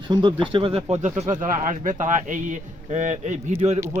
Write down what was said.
সুন্দর দৃষ্টি পেয়েছে। পর্যটকরা যারা আসবে তারা এই ভিডিওর উপর।